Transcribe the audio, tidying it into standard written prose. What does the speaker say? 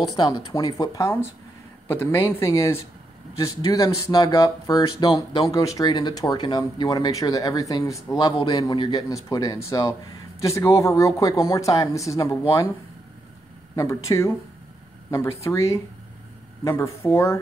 Bolts down to 20 foot-pounds. But the main thing is just do them snug up first. Don't go straight into torquing them. You want to make sure that everything's leveled in when you're getting this put in. So just to go over real quick one more time, this is number 1, number 2, number 3, number 4.